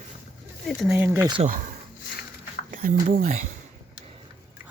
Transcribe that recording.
Ito na yan guys, oh. Daming bunga eh.